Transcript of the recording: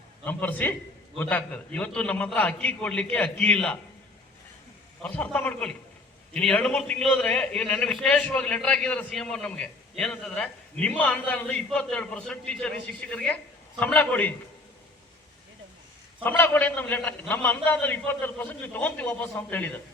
ನಮ್ಮ ಪರಿಸ್ಥಿತಿ ಗೊತ್ತಾಗ್ತದೆ. ಇವತ್ತು ನಮ್ಮ ಹತ್ರ ಅಕ್ಕಿ ಕೊಡ್ಲಿಕ್ಕೆ ಅಕ್ಕಿ ಇಲ್ಲ. ವರ್ಷ ಅರ್ಥ ಮಾಡ್ಕೊಳ್ಳಿ. ಇನ್ನು 2-3 ತಿಂಗಳು ಹೋದ್ರೆ, ಈಗ ನನ್ನ ವಿಶೇಷವಾಗಿ ಲೆಟರ್ ಹಾಕಿದಾರೆ ಸಿಎಂ ಅವ್ರು ನಮ್ಗೆ. ಏನಂತಂದ್ರೆ, ನಿಮ್ಮ ಅನುದಾನದ 22% ಟೀಚರ್ಗೆ, ಶಿಕ್ಷಕರಿಗೆ ಸಂಬಳ ಕೊಡಿ, ಸಂಬಳ ಕೊಡಿ ಅಂತ ನಮ್ಗೆ ಲೆಟರ್. ನಮ್ಮ ಅನುದಾನದಲ್ಲಿ 22% ನೀವು ತಗೊಂತೀವಿ ವಾಪಸ್ ಅಂತ ಹೇಳಿದ್ದಾರೆ.